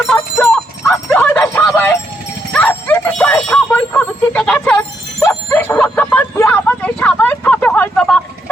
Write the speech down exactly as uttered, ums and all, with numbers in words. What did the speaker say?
মাত্র আপনি হয়তো সাময়িক রাজনীতি করে সাময়িকভাবে জিতে গেছেন। বত্রিশ প্রজ্ঞাপন দিয়ে আমাদের সাময়িকভাবে হয়তো বা।